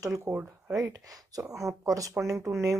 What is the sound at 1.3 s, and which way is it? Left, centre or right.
A woman's voice, right.